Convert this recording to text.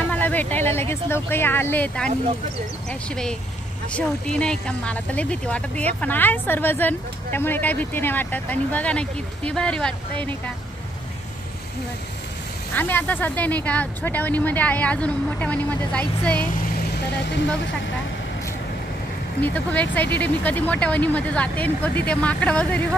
आम्हाला भेटायला लगेच लोकही आलेत आणि त्याशिवाय शेवटी नाही का मला तर लई भीती वाटत आहे, पण आहे सर्वजण, त्यामुळे काही भीती नाही वाटत. आणि बघा ना किती भारी वाटतंय नाही का. आम्ही आता सध्या नाही का छोट्या वणीमध्ये आहे, अजून मोठ्या वणीमध्ये जायचं आहे. तर तुम्ही बघू शकता, मी तर खूप एक्सायटेड आहे. मी कधी मोठ्या वणीमध्ये जाते आणि कधी ते माकडं वगैरे.